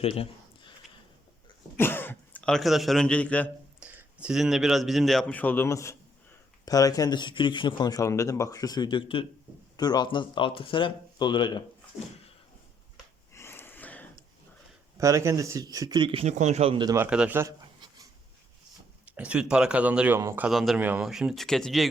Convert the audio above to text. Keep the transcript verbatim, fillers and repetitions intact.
Arkadaşlar öncelikle sizinle biraz bizim de yapmış olduğumuz perakende sütçülük işini konuşalım dedim. Bak şu suyu döktü. Dur altına altlık serem dolduracağım. Perakende sütçülük işini konuşalım dedim arkadaşlar. Süt para kazandırıyor mu, kazandırmıyor mu? Şimdi tüketiciye